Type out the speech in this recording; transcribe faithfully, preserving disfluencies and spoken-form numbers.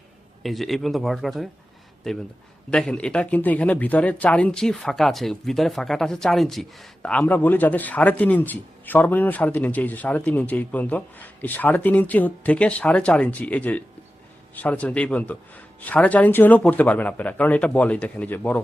এই যে এই পর্যন্ত ভরাট করা থাকে, এই পর্যন্ত দেখেন এটা কিন্তু এখানে ভিতরে চার ইঞ্চি ফাঁকা আছে, ভিতরে ফাঁকাটা আছে চার ইঞ্চি। তা আমরা বলি যাদের সাড়ে তিন ইঞ্চি, সর্বনিম্ন সাড়ে তিন ইঞ্চি, এই যে সাড়ে তিন ইঞ্চি এই পর্যন্ত, এই সাড়ে তিন ইঞ্চি থেকে সাড়ে চার ইঞ্চি, এই যে সাড়ে চার ইঞ্চি এই পর্যন্ত, সাড়ে চার ইঞ্চি হলেও পড়তে পারবেন আপনারা, কারণ এটা বলেই দেখেন এই যে বড়।